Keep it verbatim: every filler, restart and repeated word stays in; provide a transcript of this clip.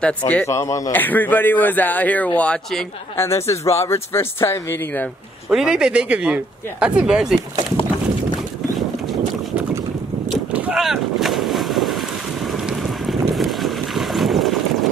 That skit. Oh, you saw him on the Everybody was out here watching, and this is Robert's first time meeting them. What do you think they think of you? Yeah. That's embarrassing. Ah!